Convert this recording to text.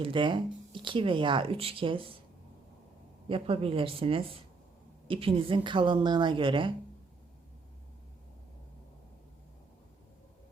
2 veya 3 kez yapabilirsiniz. İpinizin kalınlığına göre.